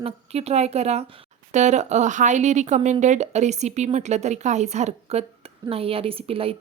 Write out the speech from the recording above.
नक्की ट्राय करा. तर highly recommended recipe म्हटलं तरी काहीच हरकत नाही या रेसिपीला.